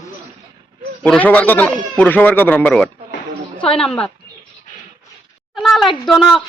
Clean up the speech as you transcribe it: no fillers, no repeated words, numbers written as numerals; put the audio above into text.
পৌরসভার কত নম্বর word? 6 number. না লাগতো না।